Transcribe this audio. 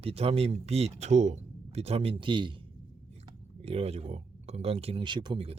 비타민 B2, 비타민 D 이래가지고 건강기능식품이거든.